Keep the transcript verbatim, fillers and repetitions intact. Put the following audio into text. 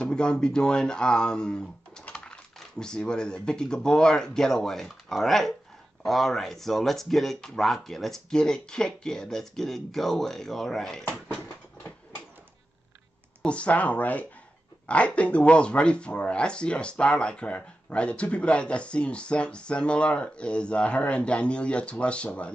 We're going to be doing, um, let me see, what is it? Viki Gabor, Getaway. All right? All right. So let's get it rocking. Let's get it kicking. Let's get it going. All right. Cool sound, right? I think the world's ready for her. I see her star like her, right? The two people that, that seem sim- similar is uh, her and Daniela Tuleshova.